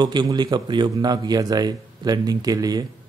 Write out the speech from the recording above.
की उंगली का प्रयोग ना किया जाए ब्लेंडिंग के लिए।